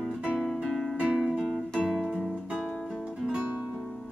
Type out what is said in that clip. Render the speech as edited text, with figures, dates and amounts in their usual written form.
(no speech)